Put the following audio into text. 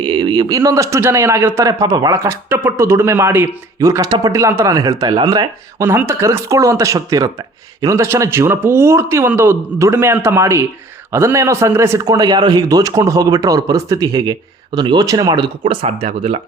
ಇನ್ನೊಂದಷ್ಟು ಜನ ಏನಾಗಿರ್ತಾರೆ, ಪಾಪ ಭಾಳ ಕಷ್ಟಪಟ್ಟು ದುಡಿಮೆ ಮಾಡಿ, ಇವ್ರು ಕಷ್ಟಪಟ್ಟಿಲ್ಲ ಅಂತ ನಾನು ಹೇಳ್ತಾ ಇಲ್ಲ, ಅಂದರೆ ಒಂದು ಹಂತ ಕರಗಿಸ್ಕೊಳ್ಳುವಂಥ ಶಕ್ತಿ ಇರುತ್ತೆ. ಇನ್ನೊಂದಷ್ಟು ಜನ ಜೀವನ ಪೂರ್ತಿ ಒಂದು ದುಡಿಮೆ ಅಂತ ಮಾಡಿ ಅದನ್ನೇನೋ ಸಂಗ್ರಹಿಸಿಟ್ಕೊಂಡಾಗ ಯಾರೋ ಹೀಗೆ ದೋಚ್ಕೊಂಡು ಹೋಗಿಬಿಟ್ರೆ ಅವ್ರ ಪರಿಸ್ಥಿತಿ ಹೇಗೆ, ಅದನ್ನು ಯೋಚನೆ ಮಾಡೋದಕ್ಕೂ ಕೂಡ ಸಾಧ್ಯ ಆಗೋದಿಲ್ಲ.